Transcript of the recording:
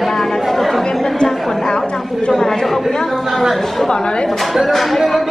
Bà là sẽ được chúng em tân trang quần áo trang phục cho bà cho ông nhá. Tôi bảo là đấy.